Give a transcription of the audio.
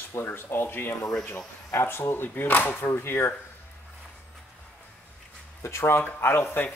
Splitters, all GM original. Absolutely beautiful through here. The trunk, I don't think